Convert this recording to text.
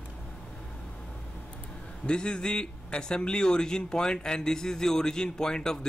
This is the assembly origin point and this is the origin point of